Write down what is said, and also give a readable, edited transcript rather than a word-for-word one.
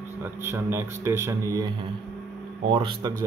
अच्छा, next station ये है, और तक।